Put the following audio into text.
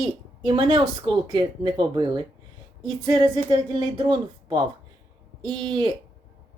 І мене осколки не побили. І цей розвідувальний дрон впав. І.